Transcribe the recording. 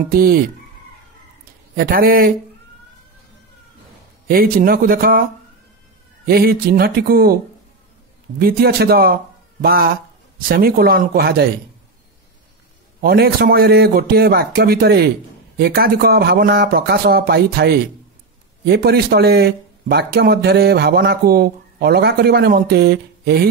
ଏଠାରେ ଏହି ଚିହ୍ନକୁ ଦେଖ। ଏହି ଚିହ୍ନଟିକୁ ଦ୍ୱିତୀୟ ଛେଦ ବା ସେମିକୋଲନ କୁହାଯାଏ। ଅନେକ ସମୟରେ ଗୋଟିଏ ବାକ୍ୟ ଭିତରେ ଏକାଧିକ ଭାବନା ପ୍ରକାଶ ପାଇଥାଏ। ଏପରି ସ୍ଥଳେ ବାକ୍ୟ ମଧ୍ୟରେ ଭାବନାକୁ ଅଲଗା କରିବା ନିମନ୍ତେ ଏହି।